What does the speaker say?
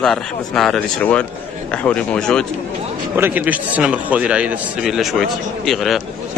Rreḥbet nhar-a di Serwan, aḥuli mawjud. Walakin bac tessnem rxu di lɛid, tessnem illa cwayt iɣra.